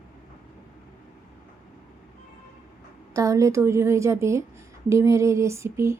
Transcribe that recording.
তাহলে তৈরি হয়ে যাবে ডিমের এই রেসিপি।